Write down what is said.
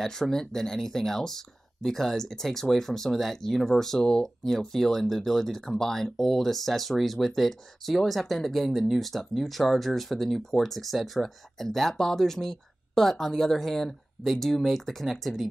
Detriment than anything else, because it takes away from some of that universal, feel and the ability to combine old accessories with it. So you always have to end up getting the new stuff, new chargers for the new ports, etc. And that bothers me. But on the other hand, they do make the connectivity